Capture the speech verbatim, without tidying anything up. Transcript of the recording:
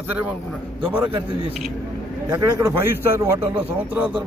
సరే అనుకున్నా దుబారా ఖర్చు చేసి ఎక్కడెక్కడ ఫైవ్ స్టార్ హోటల్లో సంవత్సరాల తరబడి.